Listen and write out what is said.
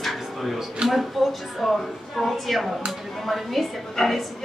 Историю успеха. Мы полчаса, полтемы мы придумали вместе, а потом я сидела.